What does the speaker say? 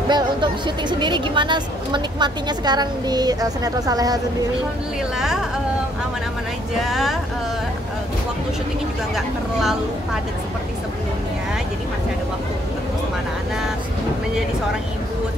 Bel, untuk syuting sendiri gimana menikmatinya sekarang di sinetron Saleha sendiri? Alhamdulillah aman-aman aja. Waktu syutingnya juga nggak terlalu padat seperti sebelumnya, jadi masih ada waktu untuk ketemu sama anak-anak, menjadi seorang ibu.